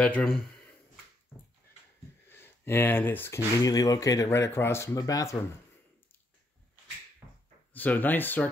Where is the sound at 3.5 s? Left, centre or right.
Left.